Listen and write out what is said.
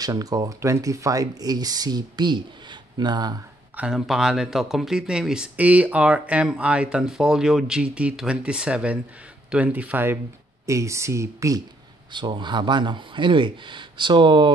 Ko, 25 ACP na anong pangalan ito? Complete name is ARMI Tanfoglio GT27 25 ACP. So, haba, no? Anyway, so